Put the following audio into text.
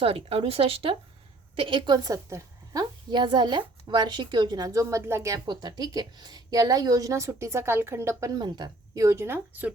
Sorry, 68 ते 69. हां, या झाल्या वार्षिक योजना, जो मधला गॅप होता. ठीक आहे. याला योजना सुट्टीचा कालखंड पण म्हणतात. योजना.